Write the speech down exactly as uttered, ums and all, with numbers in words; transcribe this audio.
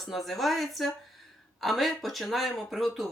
Називається. А ми починаємо приготувати.